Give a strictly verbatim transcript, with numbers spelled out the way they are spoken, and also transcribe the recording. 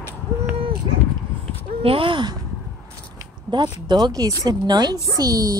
Yeah. That dog is so noisy.